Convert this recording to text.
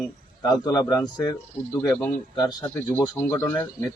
তালতলা ব্রাঞ্চের উদ্যোগে এবং তার সাথে যুব সংগঠনের।